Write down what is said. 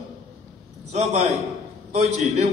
Do vậy, tôi chỉ lưu.